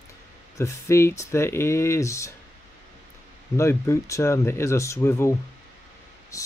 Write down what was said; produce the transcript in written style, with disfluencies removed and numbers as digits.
The feet, there is no boot turn, there is a swivel.